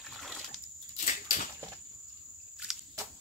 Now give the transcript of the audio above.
(no speech)